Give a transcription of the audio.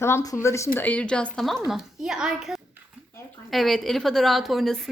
Tamam, pulları şimdi ayıracağız, tamam mı? İyi arka. Evet, Elif Ada rahat oynasın.